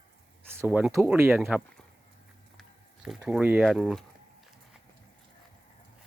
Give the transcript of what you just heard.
สวนทุเรียนครับ สวนทุเรียน